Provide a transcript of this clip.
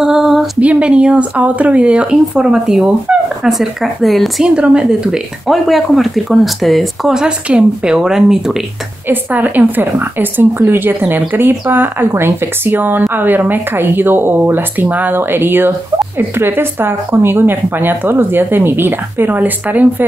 Bienvenidos a otro video informativo acerca del síndrome de Tourette. Hoy voy a compartir con ustedes cosas que empeoran mi Tourette. Estar enferma. Esto incluye tener gripa, alguna infección, haberme caído o lastimado, herido. El Tourette está conmigo y me acompaña todos los días de mi vida, pero al estar enferma